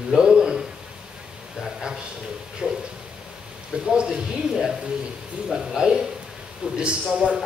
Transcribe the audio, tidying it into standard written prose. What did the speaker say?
Learn that absolute truth. Because the human life to discover.